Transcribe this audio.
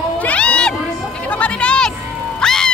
Jen! Hindi kita marinig! Ah!